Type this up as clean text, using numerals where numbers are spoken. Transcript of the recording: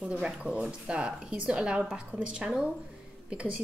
For the record that he's not allowed back on this channel because